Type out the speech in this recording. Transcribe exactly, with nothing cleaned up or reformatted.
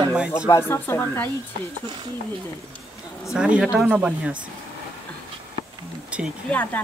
सबसँ बड़का ई छै, छोटकी भेलै। साड़ी हटाओ ना बढ़िया से। ठीक है। बियाह।